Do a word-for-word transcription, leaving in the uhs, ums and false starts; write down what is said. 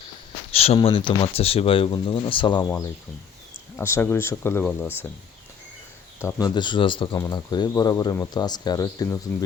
সম্মানিত মাছ চাষি ভাই ও বন্ধুগণ, আসসালামু আলাইকুম। আশা করি সকলে ভালো আছেন। তো আপনাদের সুস্বাস্থ্য কামনা করে বরাবরের মতো আজকে আরও একটি নতুন।